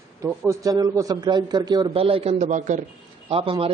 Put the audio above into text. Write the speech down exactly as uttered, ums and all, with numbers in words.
तो उस चैनल को सब्सक्राइब करके और बेल आइकन दबाकर आप हमारे।